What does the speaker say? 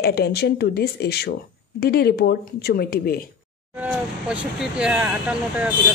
Attention to this issue. DD report, Chumui TV. 65 টাকা, 58 টাকা করে।